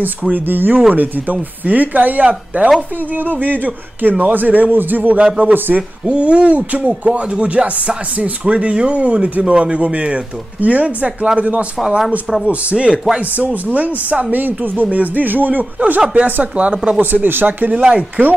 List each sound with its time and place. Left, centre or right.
0.3 s speech: right
2.2 s speech: right
3.3 s speech: right
5.8 s speech: right
13.4 s speech: right
17.0 s speech: right
17.8 s speech: right